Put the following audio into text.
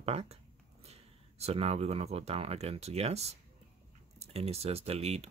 Back. So now we're going to go down again to yes, and it says delete